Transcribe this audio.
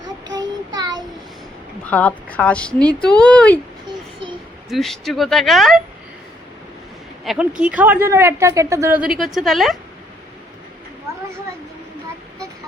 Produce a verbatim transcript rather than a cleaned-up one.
ভাত খাসনি তুই? দুষ্টু কোথাকার। এখন কি খাওয়ার জন্য একটা একটা দৌড়াদৌড়ি করছে তাহলে? বড় হওয়ার জন্য। ভাতটা।